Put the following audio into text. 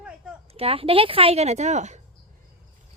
กะ ได้เห็ดไข่กั๋นนะเจ้า